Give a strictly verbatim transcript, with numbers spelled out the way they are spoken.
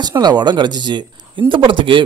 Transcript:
National அவார்டும் கிடைச்சிச்சு. இந்த படத்துக்கு.